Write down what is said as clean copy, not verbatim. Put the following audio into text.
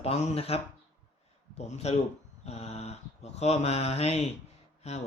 ป้องนะครับ ผมสรุป หัวข้อมาให้ 5 หัว